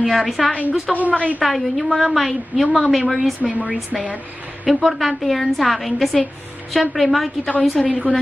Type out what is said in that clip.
Nangyari sa akin. Gusto ko makita yun, yung mga memories na yan. Importante yan sa akin kasi, syempre, makikita ko yung sarili ko na.